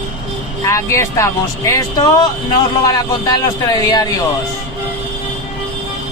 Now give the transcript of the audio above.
Aquí estamos. Esto no os lo van a contar en los telediarios.